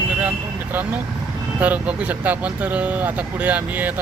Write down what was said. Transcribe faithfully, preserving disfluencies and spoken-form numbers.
मित्रांनो मित्रांनो तर बघू शकता आपण, तर आता पुढे आम्ही आता.